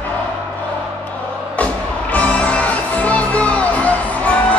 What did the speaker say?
So good.